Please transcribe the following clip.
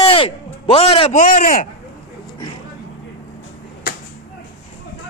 Bora, bora!